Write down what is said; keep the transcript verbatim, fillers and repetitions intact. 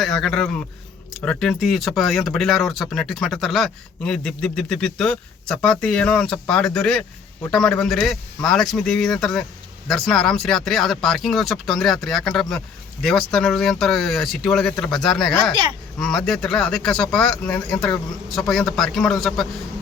ಯಾಕಂದ್ರೆ ರೊಟ್ಟಿ ಅಂತಿ ಸ್ವಲ್ಪ ಎಂತ ಬಡಿಲಾರ ಅವ್ರು ಸ್ವಲ್ಪ ನೆಟ್ಟಿಸ್ ಮಾಡಿರ್ತಾರಲ್ಲ, ಹಿಂಗೆ ದಿಪ್ ದಿಪ್ ದಿಪ್ ದಿಪ್ ಇತ್ತು. ಚಪಾತಿ ಏನೋ ಒಂದು ಸ್ವಲ್ಪ ಪಾಡಿದ್ದು ರೀ. ಊಟ ಮಾಡಿ ಬಂದ್ರಿ. ಮಹಾಲಕ್ಷ್ಮಿ ದೇವಿ ಅಂತಾರೆ ದರ್ಶನ ಆರಾಮ್ ಸರಿ ಆತ್ರಿ. ಆದ್ರೆ ಪಾರ್ಕಿಂಗ್ ಒಂದು ಸ್ವಲ್ಪ ತೊಂದರೆ ಆತ್ರಿ. ಯಾಕಂದ್ರೆ ಬ- ದೇವಸ್ಥಾನ ಎಂತಾರ ಸಿಟಿ ಒಳಗೆ ಐತ್ರಲ್ಲ, ಬಜಾರ್ನ್ಯಾಗ ಮಧ್ಯೆ ಐತ್ರಲ್ಲ, ಅದಕ್ಕೆ ಸ್ವಲ್ಪ ಎಂತ ಸ್ವಲ್ಪ ಎಂತ ಪಾರ್ಕಿಂಗ್ ಮಾಡೋದು ಸ್ವಲ್ಪ.